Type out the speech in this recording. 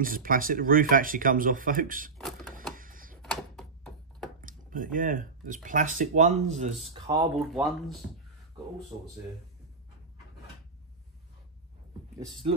This is plastic. The roof actually comes off, folks. But yeah, there's plastic ones, there's cardboard ones. Got all sorts here. This